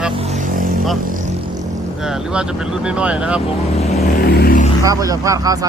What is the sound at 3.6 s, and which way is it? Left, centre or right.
Vehicle, centre.